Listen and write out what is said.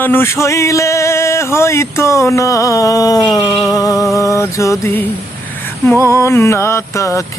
মানুষ হইলে হইতো না যদি মন না তাকে।